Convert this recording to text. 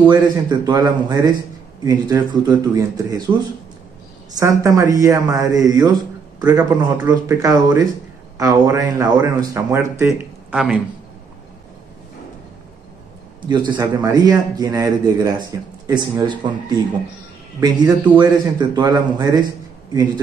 Eres entre todas las mujeres, y bendito es el fruto de tu vientre, Jesús. Santa María, Madre de Dios, ruega por nosotros los pecadores, ahora en la hora de nuestra muerte. Amén. Dios te salve María, llena eres de gracia, el Señor es contigo. Bendita tú eres entre todas las mujeres, y bendito